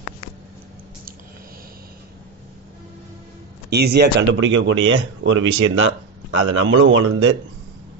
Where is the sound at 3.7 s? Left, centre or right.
Right.